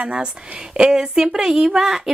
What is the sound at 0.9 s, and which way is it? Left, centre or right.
A woman's voice, centre.